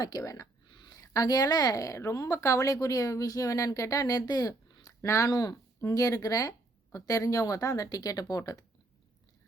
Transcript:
வைக்க வேணாம். ஆகையால் ரொம்ப கவலைக்குரிய விஷயம் என்னென்னு கேட்டால், நேற்று நானும் இங்கே இருக்கிறேன், தெரிஞ்சவங்க தான் அந்த டிக்கெட்டை போட்டது.